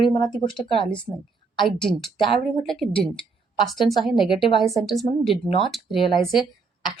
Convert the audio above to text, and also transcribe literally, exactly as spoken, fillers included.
मला ती गोष्ट कळालीच नाही. I didn't, त्यावेळी म्हटलं की didn't, past tense आहे, नेगेटिव्ह आहे सेंटेन्स, म्हणून did not realise हे.